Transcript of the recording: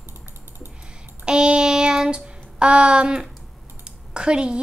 And could